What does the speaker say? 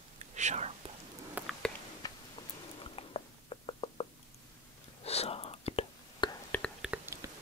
Sharp. Okay. Soft. Good, good, good.